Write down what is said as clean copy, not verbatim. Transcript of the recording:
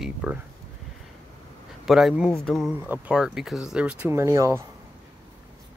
Deeper. But I moved them apart because there was too many all.